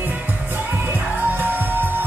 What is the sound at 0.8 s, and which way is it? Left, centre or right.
Music, right.